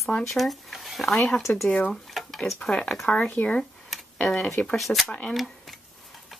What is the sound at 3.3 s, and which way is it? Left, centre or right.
Speech, left.